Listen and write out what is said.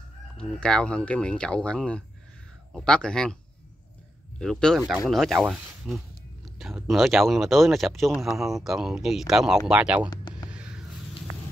Cao hơn cái miệng chậu khoảng một tấc rồi ha. Thì lúc trước em trồng có nửa chậu à, nửa chậu nhưng mà tưới nó sụp xuống còn như cỡ 1/3 chậu.